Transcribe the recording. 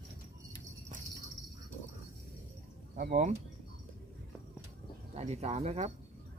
ครับผม จานที่สามนะครับ